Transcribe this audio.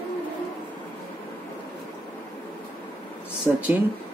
Sachin.